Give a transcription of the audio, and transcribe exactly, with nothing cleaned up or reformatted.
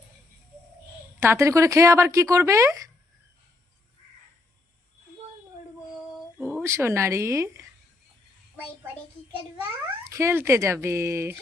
তাড়াতাড়ি করে খেয়ে আবার কি করবে? ও সোনারি, খেলতে যাবে।